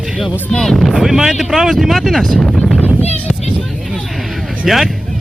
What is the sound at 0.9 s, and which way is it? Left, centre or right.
Speech, centre.